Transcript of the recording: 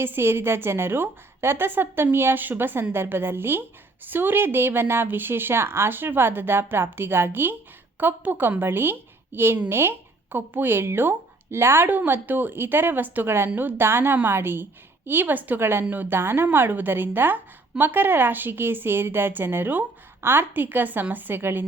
ಸೇರಿದ ಜನರು ರಥಸಪ್ತಮಿಯ ಶುಭ ಸಂದರ್ಭದಲ್ಲಿ ಸೂರ್ಯದೇವನ ವಿಶೇಷ ಆಶೀರ್ವಾದದ ಪ್ರಾಪ್ತಿಗಾಗಿ ಕಪ್ಪು ಕಂಬಳಿ, ಎಣ್ಣೆ, ಕಪ್ಪು ಎಳ್ಳು, ಲಾಡು ಮತ್ತು ಇತರೆ ವಸ್ತುಗಳನ್ನು ದಾನ ಮಾಡಿ. ಈ ವಸ್ತುಗಳನ್ನು ದಾನ ಮಾಡುವುದರಿಂದ ಮಕರ ರಾಶಿಗೆ ಸೇರಿದ ಜನರು ಆರ್ಥಿಕ ಸಮಸ್ಯೆಗಳಿಂದ.